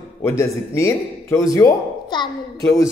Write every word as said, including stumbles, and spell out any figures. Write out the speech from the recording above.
What does it mean? Close your Family. Close.